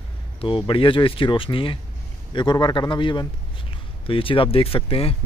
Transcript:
तो बढ़िया जो इसकी रोशनी है। एक और बार करना भैया बंद। तो ये चीज़ आप देख सकते हैं।